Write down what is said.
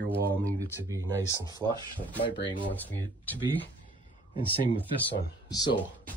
Your wall needed to be nice and flush, like my brain wants me to be. And same with this one. So.